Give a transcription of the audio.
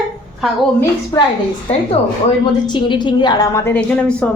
ও mix fried rice, তাই তো? ওর মধ্যে চিংড়ি টিংড়ি, আর আমাদের এই জন্য আমি।